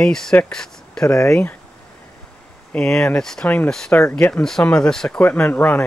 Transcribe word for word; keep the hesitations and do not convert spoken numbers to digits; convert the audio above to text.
May sixth today, and it's time to start getting some of this equipment running.